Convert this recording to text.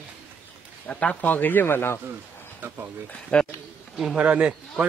အတၢ်ဖီဂ့ၤယဲၢ်မးနီၤ, မၤဒီးန့ၣ်.